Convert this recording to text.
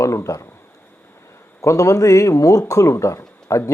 వాళ్ళు ఉంటారు. కొంతమంది మూర్ఖులు ఉంటారు.